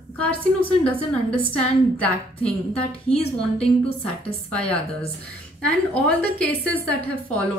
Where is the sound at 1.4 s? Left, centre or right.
Centre.